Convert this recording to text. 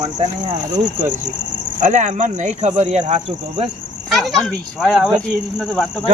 માનતા નહીં, હારું કરશે. અલે આમાં નહીં ખબર યાર, સાચું કહું બસ. મને વિશ્વાસ આવે છે એ રીતના તો વાત તો.